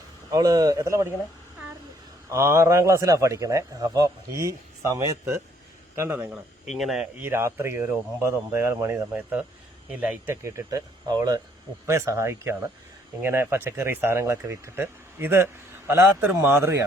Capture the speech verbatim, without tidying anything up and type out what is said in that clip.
അവള് എത്ര പഠിക്കണേ? ആറാം ക്ലാസ്സിലാണ് പഠിക്കണേ. അപ്പോൾ ഈ സമയത്ത് കണ്ടോ നിങ്ങൾ, ഇങ്ങനെ ഈ രാത്രി ഒരു ഒമ്പത് ഒമ്പതേകാൽ മണി സമയത്ത് ഈ ലൈറ്റൊക്കെ ഇട്ടിട്ട് അവള് ഉപ്പയെ സഹായിക്കുകയാണ്, ഇങ്ങനെ പച്ചക്കറി സാധനങ്ങളൊക്കെ വിറ്റിട്ട്. ഇത് വല്ലാത്തൊരു മാതൃകയാണ്.